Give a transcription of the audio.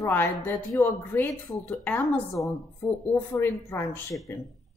Write that you are grateful to Amazon for offering Prime shipping.